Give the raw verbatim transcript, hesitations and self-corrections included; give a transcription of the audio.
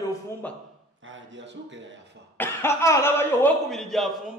Gy'ofumba. Ah, gye yasookera yafa. Alabayo owokubiri gy'afumba.